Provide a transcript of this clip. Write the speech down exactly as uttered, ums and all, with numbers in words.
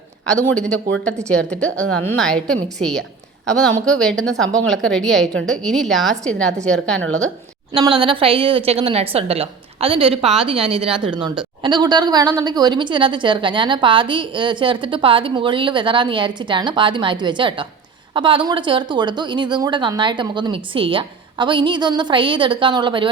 അതും കൂടി ഇതിന്റെ കൂട്ടത്തിൽ ചേർത്തിട്ട് അത് നന്നായിട്ട് മിക്സ് ചെയ്യുക. അപ്പോൾ നമുക്ക് വേണ്ടുന്ന സംഭവങ്ങളൊക്കെ റെഡി ആയിട്ടുണ്ട്. ഇനി ലാസ്റ്റ് ഇതിനകത്ത് ചേർക്കാനുള്ളത്, നമ്മളന്നേരം ഫ്രൈ ചെയ്ത് വെച്ചേക്കുന്ന നട്ട്സ് ഉണ്ടല്ലോ, അതിന്റെ ഒരു പാതി ഞാൻ ഇതിനകത്ത് ഇടുന്നുണ്ട്. എന്റെ കൂട്ടുകാർക്ക് വേണമെന്നുണ്ടെങ്കിൽ ഒരുമിച്ച് ഇതിനകത്ത് ചേർക്കാം. ഞാൻ പാതി ചേർത്തിട്ട് പാതി മുകളിൽ വിതറാന്ന് വിചാരിച്ചിട്ടാണ് പാതി മാറ്റി വെച്ചത് കേട്ടോ. അപ്പോൾ അതും കൂടെ ചേർത്ത് കൊടുത്തു. ഇനി ഇതും കൂടെ നന്നായിട്ട് നമുക്കൊന്ന് മിക്സ് ചെയ്യാം. അപ്പോൾ ഇനി ഇതൊന്ന് ഫ്രൈ ചെയ്തെടുക്കാന്നുള്ള പരിപാടി.